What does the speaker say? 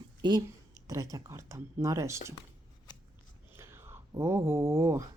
І третя карта. Нарешті. Ого!